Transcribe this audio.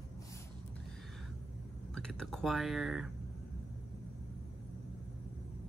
Look at the choir.